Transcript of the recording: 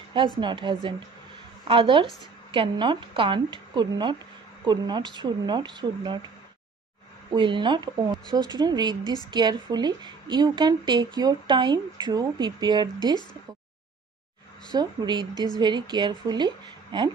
Has not, hasn't. Others cannot, can't, could not, could not, should not, should not, will not, won't. So student, read this carefully. You can take your time to prepare this. So read this very carefully and